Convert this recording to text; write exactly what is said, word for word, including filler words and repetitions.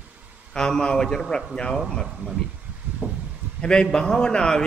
කාමාවචර ප්‍රඥාව මගින්. හැබැයි භාවනාවේ.